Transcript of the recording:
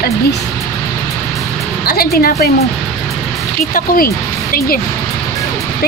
Agis. Asan tinapay mo? Kita ko eh. Tayo dyan.